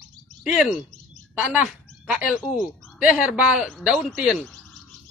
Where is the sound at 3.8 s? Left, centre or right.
Centre.